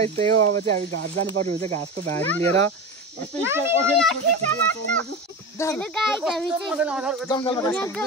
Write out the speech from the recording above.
त्यही हो, अब चाहिँ हामी घाँस जानुपर्ने हुन्छ, घाँसको भारी लिएर। हेलो गाइस, हामी चाहिँ जङ्गलमा।